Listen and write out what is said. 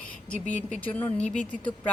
যে বিএনপির জন্য নিবেদিত।